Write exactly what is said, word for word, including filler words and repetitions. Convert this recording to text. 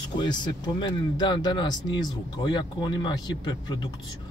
Koje se po meni dan danas nije izvukao, iako on ima hiperprodukciju.